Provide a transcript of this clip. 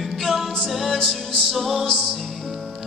如今這串鎖匙。